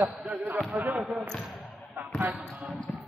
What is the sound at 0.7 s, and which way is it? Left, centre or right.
Speech, right.